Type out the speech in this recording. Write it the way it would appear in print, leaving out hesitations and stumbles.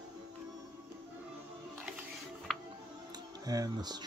And the